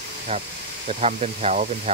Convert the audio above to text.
ครับ จะทำเป็นแถวเป็นแถว